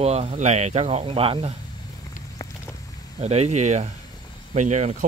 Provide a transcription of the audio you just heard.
Lẻ chắc họ cũng bán thôi. Ở đấy thì mình còn không.